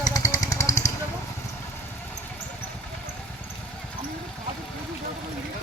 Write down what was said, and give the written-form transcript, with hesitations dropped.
আমি।